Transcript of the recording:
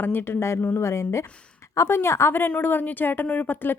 പറഞ്ഞിട്ടുണ്ടായിരുന്നു എന്ന് പറയുന്നുണ്ട്. അപ്പം അവരെന്നോട് പറഞ്ഞു ചേട്ടൻ ഒരു 10 ലക്ഷം.